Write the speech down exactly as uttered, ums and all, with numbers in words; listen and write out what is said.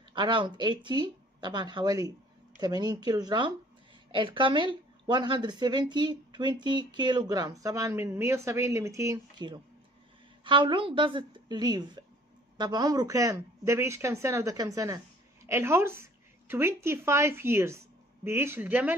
Around eighty، طبعا حوالي تمانين كيلو جرام. ال camel one hundred seventy twenty كيلو جرام، طبعا من مية وسبعين ل ميتين كيلو. How long does it live؟ طب عمره كام؟ ده بيعيش كام سنة وده كام سنة؟ ال horse twenty-five years، بيعيش الجمل.